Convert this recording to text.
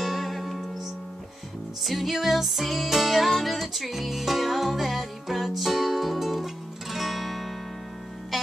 And soon you will see under the tree all that he brought you.